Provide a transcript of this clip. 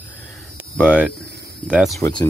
But that's what's in.